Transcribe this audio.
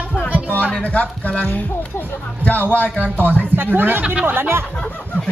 อุปกรณ์เนี่ยนะครับกำลัง เจ้าอาวาสกำลังต่อสายสิญจน์อยู่นะ กินหมดแล้วเนี่ย